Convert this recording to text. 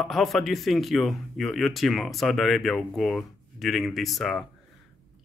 How far do you think your team, Saudi Arabia, will go during this?